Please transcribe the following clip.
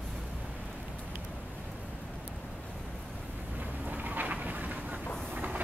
(no speech)